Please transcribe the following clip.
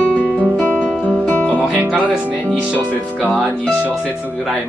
この辺からですね、2小節か2小節ぐらい。